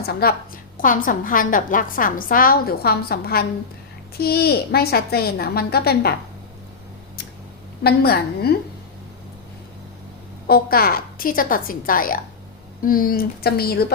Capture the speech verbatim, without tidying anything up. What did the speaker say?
สำหรับความสัมพันธ์แบบรักสามเศร้า หรือความสัมพันธ์ที่ไม่ชัดเจนนะมันก็เป็นแบบ มันเหมือน โอกาสที่จะตัดสินใจอะ่ะ อืม จะมีหรือเปล่า